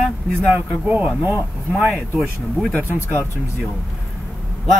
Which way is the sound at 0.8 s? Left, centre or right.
Right.